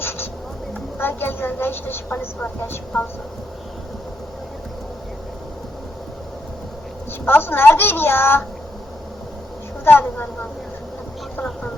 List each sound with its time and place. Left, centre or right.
0.0 s a sound: left
0.9 s a woman's voice: left
7.3 s a woman's voice: left
9.8 s a woman's voice: left